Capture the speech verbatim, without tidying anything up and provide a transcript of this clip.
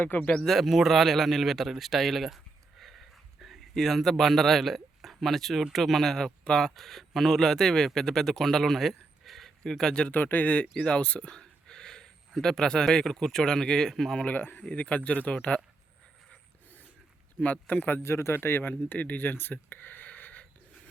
ఒక పెద్ద మూడు రాళ్ళు ఎలా నిలబెట్టారు ఇది స్టైల్గా. ఇదంతా బండరాయిలే. మన చుట్టూ మన ప్రా మన ఊర్లో అయితే ఇవి పెద్ద పెద్ద కొండలు ఉన్నాయి. ఇది ఖర్జూర తోట. ఇది ఇది హౌస్ అంటే ప్రసాద్ ఇక్కడ కూర్చోవడానికి మామూలుగా. ఇది ఖర్జూర తోట, మొత్తం ఖర్జూర తోట. ఇవన్నీ డిజైన్స్.